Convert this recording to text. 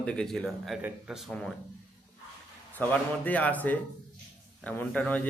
দেখেছিল এক একটা সময়। সবার মধ্যেই আসে, এমনটা নয় যে।